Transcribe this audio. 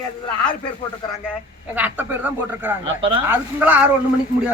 இதுல 6 பேர் போட்டிருக்கிறாங்க. எங்க அத்தை பேர் தான் போட்டிருக்கிறாங்க. அப்புறம்? அதுக்குங்களாம் 6 1 மணிக்கு முடியாது.